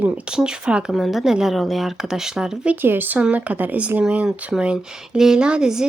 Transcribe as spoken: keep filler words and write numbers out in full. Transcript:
İkinci fragmanında neler oluyor arkadaşlar? Videoyu sonuna kadar izlemeyi unutmayın. Leyla dizi.